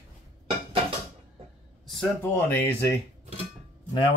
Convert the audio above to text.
Simple and easy. Now